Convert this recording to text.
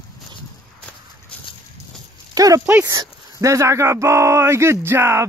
Go to place. There's our good boy. Good job.